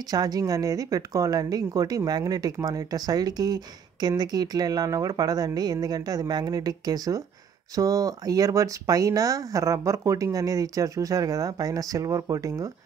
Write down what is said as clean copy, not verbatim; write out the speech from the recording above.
Charging అనేది పెట్టుకోవాలండి. ఇంకోటి మ్యాగ్నెటిక్, మనం ఇట్లా సైడ్కి కిందకి ఇట్లా ఎలా అన్నా కూడా పడదండి, ఎందుకంటే అది magnetic case. So ear buds పైన రబ్బర్ కోటింగ్ అనేది ఇచ్చారు, చూశారు కదా, పైన సిల్వర్ కోటింగ్.